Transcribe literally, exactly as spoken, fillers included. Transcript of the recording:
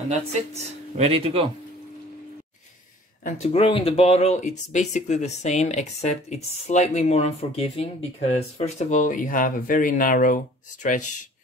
And that's it, ready to go. And to grow in the bottle, it's basically the same, except it's slightly more unforgiving because first of all, you have a very narrow stretch.